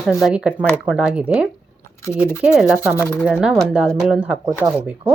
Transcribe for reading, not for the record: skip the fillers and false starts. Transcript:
ಸಣ್ಣದಾಗಿ ಕಟ್ ಮಾಡಿ ಇಟ್ಕೊಂಡಾಗಿದೆ. ಈಗ ಇದಕ್ಕೆ ಎಲ್ಲ ಸಾಮಗ್ರಿಗಳನ್ನ ಒಂದಾದ ಮೇಲೆ ಒಂದು ಹಾಕ್ಕೊಳ್ತಾ ಹೋಗಬೇಕು.